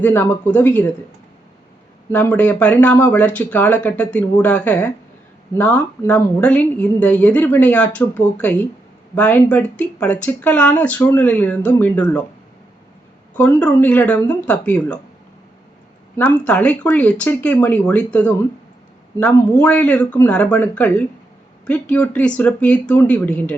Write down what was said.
இது நமக்கு உதவுகிறது. நம்முடைய பரிணாம வளர்ச்சி காலகட்டத்தின் ஊடாக நாம் நம் உடலின் இந்த எதிர்வினையாற்றும் போக்கை பயன்படுத்தி பல சிக்கலான சூழ்நிலையிலிருந்தும் மீண்டுள்ளோம். கொன்றுண்ணிகளிடமிருந்தும் தப்பியுள்ளோம். நம் தலைக்குள் எச்சரிக்கை மணி ஒலித்ததும் நம் மூளையில் இருக்கும் நரம்பணுக்கள் பிட்யூட்ரி சுரப்பியை தூண்டி விடுகின்றன.